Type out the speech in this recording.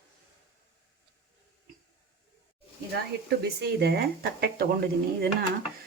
ಈಗ ಹಿಟ್ಟು ಬಿಸಿ ಇದೆ, ತಟ್ಟೆಗೆ ತೊಗೊಂಡಿದ್ದೀನಿ. ಇದನ್ನು.